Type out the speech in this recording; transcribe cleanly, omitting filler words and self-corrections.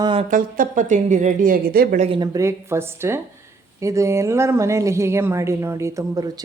ಕಲ್ತಪ್ಪ ತಿಂಡಿ ರೆಡಿಯಾಗಿದೆ, ಬೆಳಗಿನ ಬ್ರೇಕ್ಫಾಸ್ಟ್ ಇದು. ಎಲ್ಲರ ಮನೆಯಲ್ಲಿ ಹೀಗೆ ಮಾಡಿ ನೋಡಿ, ತುಂಬ ರುಚಿ.